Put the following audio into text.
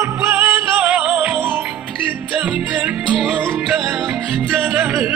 Bueno, quítate el boca, te.